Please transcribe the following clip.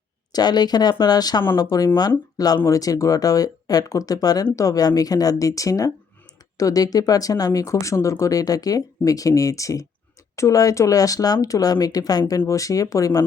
চাইলে এখানে আপনারা সামান্য পরিমাণ লাল মরিচের গুঁড়াটাও অ্যাড করতে পারেন, তবে আমি এখানে আর দিচ্ছি না। তো দেখতে পাচ্ছেন আমি খুব সুন্দর করে এটাকে মেখে নিয়েছি। চুলায় চলে আসলাম। চুলায় আমি একটি ফ্রাইং প্যান বসিয়ে পরিমাণ